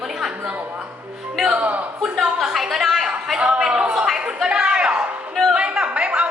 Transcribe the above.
บริหารเมืองเหรอวะหนึ่งคุณดองกับใครก็ได้เหรอ ใครจะมาเป็นลูกสะใภ้คุณก็ได้เหรอหนึ่ง ไม่แบบไม่เอา